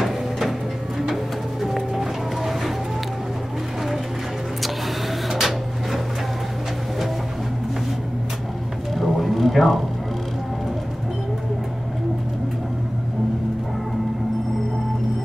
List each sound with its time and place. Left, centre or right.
0.0 s music: centre
5.3 s drawer open or close: centre
8.9 s a sound: centre